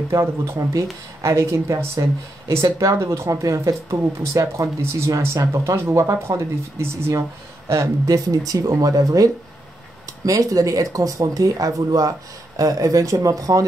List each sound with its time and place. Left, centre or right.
0.1 s speech: right
8.1 s speech: right